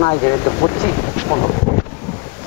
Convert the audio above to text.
ないでねって、こっち、今度。